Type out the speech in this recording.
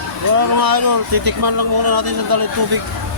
Well, mga idol, titikman lang muna natin sa dali tubig.